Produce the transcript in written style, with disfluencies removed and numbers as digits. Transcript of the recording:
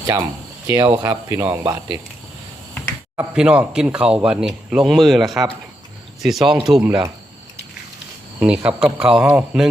จ้ำแจ่วครับพี่น้องบาดนี้ ครับพี่น้องกินข้าวบาดนี้ ลงมือแล้วครับ สิ 2 ทุ่มแล้ว นี่ครับกับข้าวเฮา